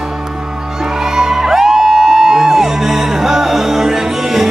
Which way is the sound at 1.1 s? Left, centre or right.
Centre.